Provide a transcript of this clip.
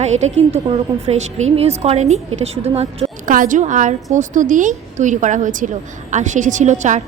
এটা কিন্তু কোনো রকম fresh cream use করেনি, এটা শুধুমাত্র কাজু আর পোস্ত দিয়েই তৈরি করা হয়েছিল। আর শেষে ছিল চাট।